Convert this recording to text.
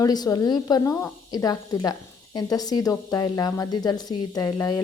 ನೋಡಿ, ಸ್ವಲ್ಪನೂ ಇದಾಗ್ತಿಲ್ಲ, ಎಂಥ ಸೀದೋಗ್ತಾ ಇಲ್ಲ, ಮಧ್ಯದಲ್ಲಿ ಸೀತಾ ಇಲ್ಲ.